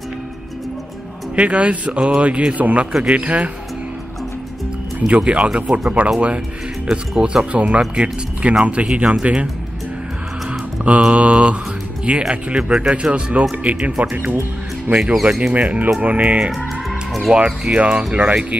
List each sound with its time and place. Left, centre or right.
1.3 s speech: right
5.0 s speech: right
10.8 s speech: right
15.5 s speech: right